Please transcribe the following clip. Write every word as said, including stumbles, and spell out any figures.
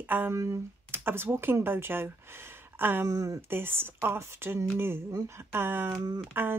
Um, I was walking Bojo um, this afternoon, um, and